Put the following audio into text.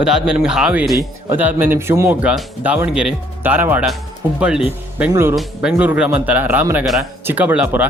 ಅದಾದಮೇಲೆ ನಿಮಗೆ ಹಾವೇರಿ, ಅದಾದಮೇಲೆ ನಿಮ್ಮ ಶಿವಮೊಗ್ಗ, ದಾವಣಗೆರೆ, ಧಾರವಾಡ, ಹುಬ್ಬಳ್ಳಿ, ಬೆಂಗಳೂರು, ಬೆಂಗಳೂರು ಗ್ರಾಮಾಂತರ, ರಾಮನಗರ, ಚಿಕ್ಕಬಳ್ಳಾಪುರ.